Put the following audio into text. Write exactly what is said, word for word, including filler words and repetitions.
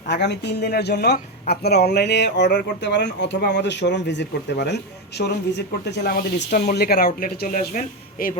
আগামী তিন দিনের জন্য আপনারা অনলাইনে অর্ডার করতে পারেন অথবা আমাদের শোরুম ভিজিট করতে পারেন। শোরুম ভিজিট করতে চাইলে আমাদের ইস্টার্ন মল্লিকার আউটলেটে চলে আসবেন। এই।